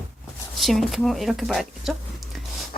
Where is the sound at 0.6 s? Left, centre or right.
Centre.